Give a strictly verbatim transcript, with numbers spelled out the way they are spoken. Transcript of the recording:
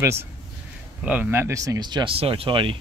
But other than that, this thing is just so tidy.